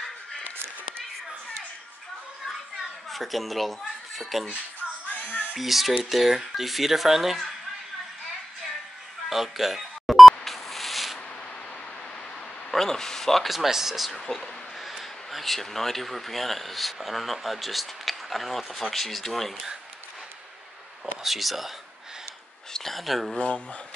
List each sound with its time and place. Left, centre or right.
3.1 s speech: centre
5.2 s a sound: left
5.6 s speech: centre
9.3 s a sound: centre
12.7 s speech: centre
13.5 s speech: centre
14.2 s a sound: centre
15.3 s speech: centre
21.0 s speech: centre
22.7 s a sound: centre
22.9 s speech: centre
23.3 s speech: centre